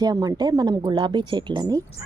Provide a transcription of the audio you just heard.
అంటే మనం గులాబీ చెట్లని.